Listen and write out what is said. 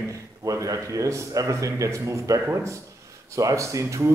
Where the IP is, everything gets moved backwards. So I've seen two